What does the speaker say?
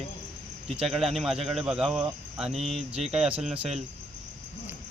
तिच्याकडे आणि माझ्याकडे बघावं आणि जे काही असेल नसेल.